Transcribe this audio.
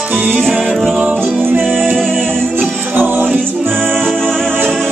He had romance on his mind.